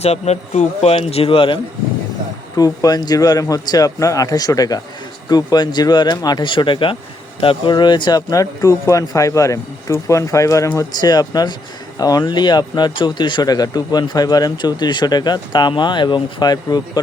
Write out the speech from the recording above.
আপনার 2.0 RM, 2.0 RM হচ্ছে আপনার 2800 টাকা, 2.0 RM 2800 টাকা। তারপর রয়েছে আপনার 2.5 RM, 2.5 RM হচ্ছে আপনার অনলি আপনার 3400 টাকা, 2.5 RM 3400 টাকা, তামা এবং ফায়ার প্রুফ।